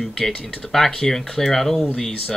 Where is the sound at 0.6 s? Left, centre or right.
Centre.